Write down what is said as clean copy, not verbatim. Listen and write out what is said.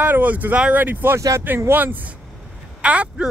It was because I already flushed that thing once after.